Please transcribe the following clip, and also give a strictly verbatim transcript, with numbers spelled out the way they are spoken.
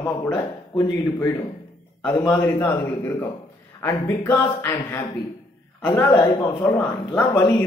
அம்மா கூட கொஞ்சிக்கிட்டு போயிடும். அது மாதிரி தான் அதுங்களுக்கு இருக்கும். And because I am happy. அதனால இப்போ அவன் சொல்றான், இதெல்லாம் வலி.